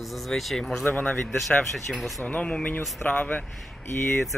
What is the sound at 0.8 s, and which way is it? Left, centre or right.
Speech, left.